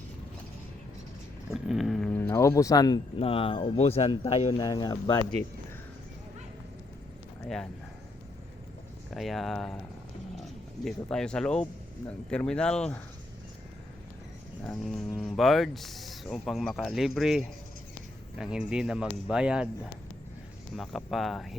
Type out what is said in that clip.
Naubusan tayo ng budget. Ayan. Kaya dito tayo sa loob ng terminal ng barge upang makalibre ng hindi na magbayad, makapahinga.